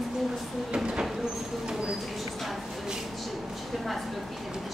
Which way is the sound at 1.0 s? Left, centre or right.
Centre.